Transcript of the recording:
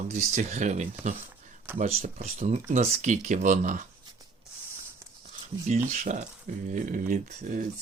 200 гривень. Ну, бачите, просто наскільки вона більша від.